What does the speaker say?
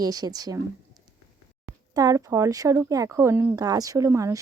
এসেছে। তার ফলস্বরূপ এখন গাছ হলো মানুষ।